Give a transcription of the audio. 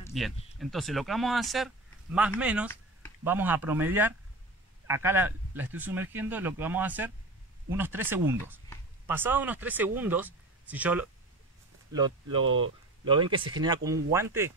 Bien, entonces lo que vamos a hacer, más o menos, vamos a promediar, acá la estoy sumergiendo, lo que vamos a hacer, unos 3 segundos. Pasados unos 3 segundos, si yo lo ven que se genera como un guante.